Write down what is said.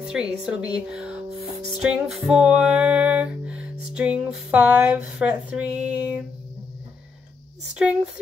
3. So it'll be string 4, string 5, fret 3, string